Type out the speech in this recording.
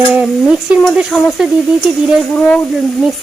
মিক্সির মধ্যে সমস্ত দিয়ে দিয়েছি, জিরের গুঁড়ো মিক্সি।